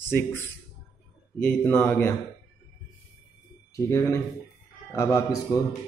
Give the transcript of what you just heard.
6, ये इतना आ गया, ठीक है कि नहीं। अब आप इसको